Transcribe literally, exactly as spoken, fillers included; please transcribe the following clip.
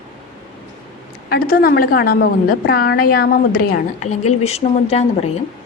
അടുത്തത് നമ്മൾ കാണാൻ പോകുന്നത് പ്രാണായാമ മുദ്രയാണ്, അല്ലെങ്കിൽ വിഷ്ണു മുദ്ര എന്ന് പറയും.